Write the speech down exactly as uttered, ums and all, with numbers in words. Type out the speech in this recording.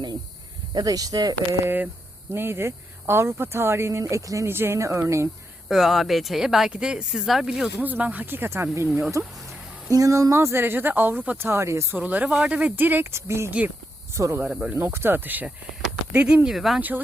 Ya da işte e, neydi? Avrupa tarihinin ekleneceğini örneğin Ö A B T'ye. Belki de sizler biliyordunuz, ben hakikaten bilmiyordum. İnanılmaz derecede Avrupa tarihi soruları vardı ve direkt bilgi soruları, böyle nokta atışı. Dediğim gibi ben çalış